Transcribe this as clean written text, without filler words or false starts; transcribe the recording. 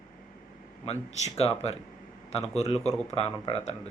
మంచి కాపరి తన గొర్రెల కొరకు ప్రాణం పెడతాడు.